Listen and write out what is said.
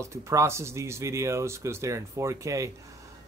To process these videos because they're in 4K.